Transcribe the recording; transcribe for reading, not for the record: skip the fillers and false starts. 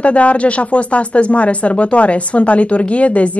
De Argeș a fost astăzi mare sărbătoare. Sfânta Liturghie de zi.